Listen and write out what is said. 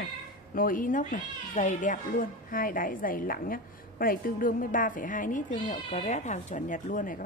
Nồi inox này, dày đẹp luôn, hai đáy dày lặng nhá. Con này tương đương với 3,2 lít, thương hiệu Crest, hàng chuẩn Nhật luôn này các.